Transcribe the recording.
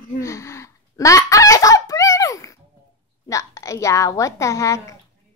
My eyes are burning! No, yeah, what the heck?